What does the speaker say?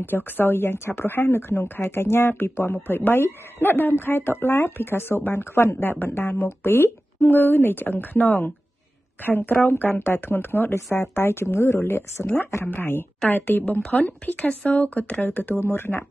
ចុះខ្សោយយ៉ាងឆាប់រហ័សនៅក្នុងខែកញ្ញា2023។ នៅដើមខែតុលា Picasso បានខ្វិនដែលបណ្ដាលមកពីជំងឺនៃឆ្អឹងខ្នងខាងក្រោមកាន់តែធ្ងន់ធ្ងរដោយសារតែជំងឺរលាកសន្លាក់រ៉ាំរ៉ៃ។ តែទីបំផុត Picasso ក៏ត្រូវទទួលមរណ